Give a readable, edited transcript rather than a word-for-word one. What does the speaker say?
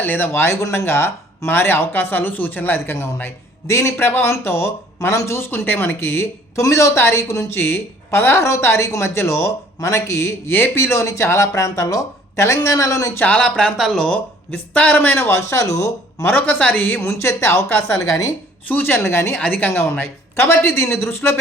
లేదా వాయుగుండంగా మారే అవకాశాలు, సూచనలు అధికంగా ఉన్నాయి. దీని ప్రభావంతో మనం చూసుకుంటే మనకి 9వ తారీఖు నుంచి 16వ తారీఖు మధ్యలో మనకి ఏపీలోని చాలా ప్రాంతాల్లో, తెలంగాణలోని చాలా ప్రాంతాల్లో విస్తారమైన వర్షాలు మరొకసారి ముంచెత్తే అవకాశాలు కానీ సూచనలు కానీ అధికంగా ఉన్నాయి. కాబట్టి దీన్ని దృష్టిలో